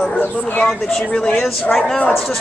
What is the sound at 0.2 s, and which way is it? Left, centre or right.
Speech, left.